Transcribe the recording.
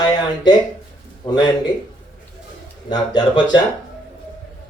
అంటే ఉన్నాయండి? నాకు జరపచ్చా?